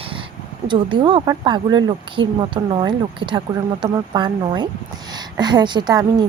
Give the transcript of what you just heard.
যদিও আমার পাগুলো লক্ষ্মীর মতো নয়, লক্ষ্মী ঠাকুরের মতো আমার পা নয়, হ্যাঁ সেটা আমি।